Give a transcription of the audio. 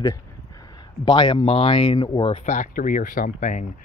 By a mine or a factory or something.